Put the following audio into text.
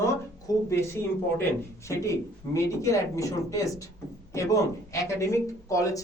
খুব বেশি ইম্পর্টেন্ট, সেটি medical admission test এবং একাডেমিক কলেজ।